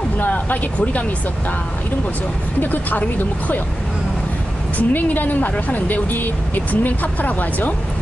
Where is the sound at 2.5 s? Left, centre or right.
Left.